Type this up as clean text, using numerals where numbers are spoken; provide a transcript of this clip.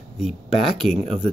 The backing of the